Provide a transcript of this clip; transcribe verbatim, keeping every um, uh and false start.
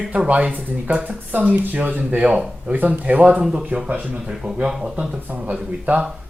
Characterized니까 특성이 지어진대요. 여기선 대화 정도 기억하시면 될 거고요. 어떤 특성을 가지고 있다?